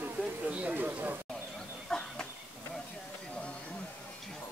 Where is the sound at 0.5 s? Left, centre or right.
Centre.